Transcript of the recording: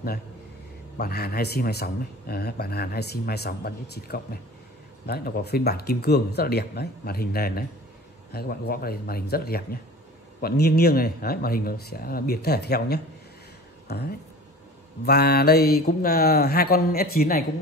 Đây, bản hàn hai sim hai sóng này. Đấy, bản hàn hai sim hai sóng, bản S9 cộng này. Đấy, nó có phiên bản kim cương rất là đẹp đấy, màn hình nền đấy. Đấy, các bạn gõ vào đây màn hình rất là đẹp nhé. Các bạn nghiêng nghiêng này, đấy, màn hình nó sẽ biến thể theo nhé. Đấy. Và đây cũng hai con S9 này cũng.